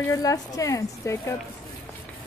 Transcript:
Your last chance, Jacob.